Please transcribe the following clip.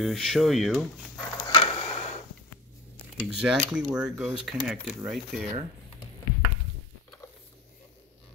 Show you exactly where it goes connected right there.